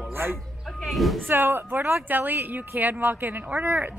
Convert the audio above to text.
Right? Okay. So Boardwalk Deli, you can walk in and order.